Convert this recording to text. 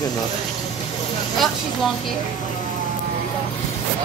Enough. Oh, she's wonky.